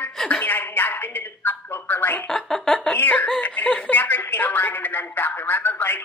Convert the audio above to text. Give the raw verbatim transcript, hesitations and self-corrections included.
I mean, I've, I've been to this hospital for like years. I've never seen a line in the men's bathroom. I was like,